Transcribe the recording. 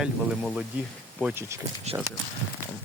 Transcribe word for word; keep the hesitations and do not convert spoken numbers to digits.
Були молоді почечки. Зараз я вам.